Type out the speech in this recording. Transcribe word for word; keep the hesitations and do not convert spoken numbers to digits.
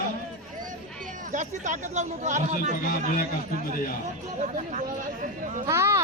जास्ती ताकद लावू नको. असेल बघा, निळ्या कास्टूम मध्ये या. हा.